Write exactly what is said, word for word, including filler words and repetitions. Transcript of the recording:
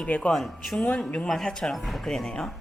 이백 원, 중은 육만 사천 원 이렇게 되네요.